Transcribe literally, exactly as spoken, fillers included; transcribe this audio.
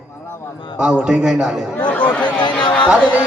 ဘာကိုထိန်းခိုင်းတာလဲ။ နှုတ်ကိုထိန်းခိုင်းတာပါ။ သားသမီး။